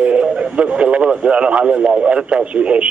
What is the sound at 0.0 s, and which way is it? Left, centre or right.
Speech, right.